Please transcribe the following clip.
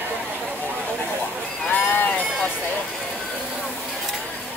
唉，渴死啦！